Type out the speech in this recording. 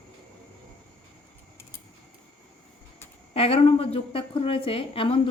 11 নম্বর যুক্তাক্ষর রয়েছে এমন।